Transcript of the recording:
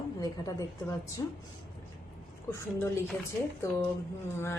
লেখাটা দেখতে পাচ্ছ, খুব সুন্দর লিখেছে। তো।